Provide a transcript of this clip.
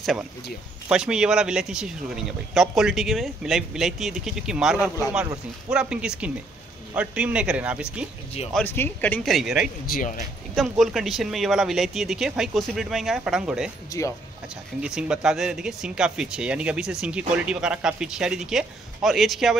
7। जी। First में ये वाला विलायती से शुरू करेंगे भाई, टॉप क्वालिटी के में विलायती है देखिए, जो कि मार्बल पूरा मार्बल सिंह, पूरा पिंक स्किन में, और ट्रिम नहीं करें ना आप इसकी। जी। और इसकी कटिंग करी हुई है, राइट? जी हाँ, राइट। एकदम गोल कंडीशन में ये वाला विलायती है देखिए भाई। कौन सी ब्रीड में आएगा? पठानकोट है। जी हाँ। अच्छा, क्योंकि सिंग बता दे रहे देखिए, सिंग काफ़ी अच्छे है, यानी कि अभी से सिंग की क्वालिटी वगैरह काफ़ी अच्छी आ रही देखिए। और एज क्या है?